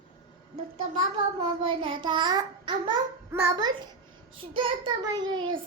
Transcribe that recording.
Mutta baba mama nata ama mama şurada.